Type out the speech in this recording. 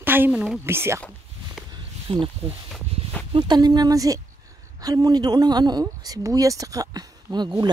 Time ano, busy ako. Ay naku. Nagtanim naman si Harmony doon ng ano, oh, sibuyas tsaka mga gulay.